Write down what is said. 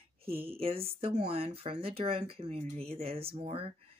He is the one from the drone community that is more